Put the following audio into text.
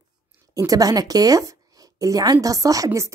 انتبهنا كيف؟ اللي عندها صح.